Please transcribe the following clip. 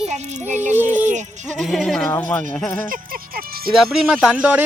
ஆமாங்க. இது எப்படிம்மா தண்டோட?